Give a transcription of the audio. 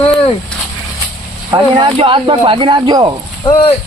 ભાગી નાખજો, હાથ પગ ભાગી નાખજો. ઓય.